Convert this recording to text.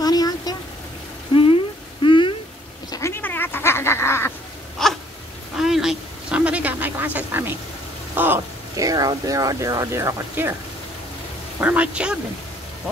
Anybody out there? Hmm? Hmm? Is there anybody out there? Oh, finally, somebody got my glasses for me. Oh, dear, oh, dear, oh, dear, oh, dear, oh, dear. Where are my children?